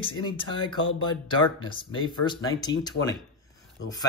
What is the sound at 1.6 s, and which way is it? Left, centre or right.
Speech, centre.